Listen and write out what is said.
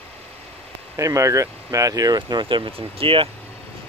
Hey Margaret, Matt here with North Edmonton Kia.